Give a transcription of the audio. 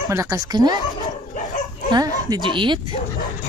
Malakas ka na? Ha? Did you eat?